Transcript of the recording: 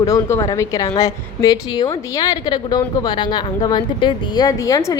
குடோனுக்கும் வர வைக்கிறாங்க. வெற்றியும் தியா இருக்கிற குடோனுக்கும் வராங்க. அங்கே வந்துட்டு தியா தியான்னு சொல்லி.